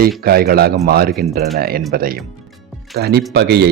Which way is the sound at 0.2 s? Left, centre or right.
Right.